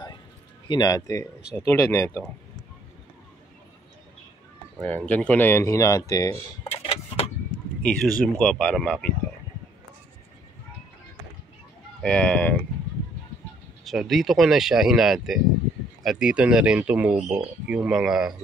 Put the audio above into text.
Hinati. So tulad nito. Ayan, dyan ko na yan hinati. I-zoom ko para makita. Ayan. So dito ko na siya hinati. At dito na rin tumubo yung mga